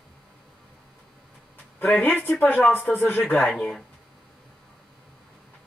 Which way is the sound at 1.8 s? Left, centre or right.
Centre.